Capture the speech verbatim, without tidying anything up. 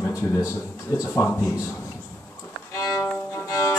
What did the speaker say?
Through this. It's a fun piece.